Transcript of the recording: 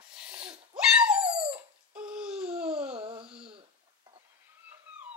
No!